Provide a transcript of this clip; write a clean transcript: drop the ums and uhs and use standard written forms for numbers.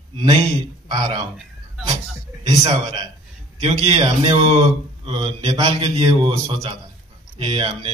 नहीं पा रहा हूँ, ऐसा हो रहा है, क्योंकि हमने वो नेपाल के लिए वो सोचा था कि हमने।